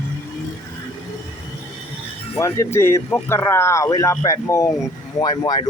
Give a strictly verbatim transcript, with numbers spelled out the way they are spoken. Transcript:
วันที่สี่มกราเวลาแปดโมงมวยมวย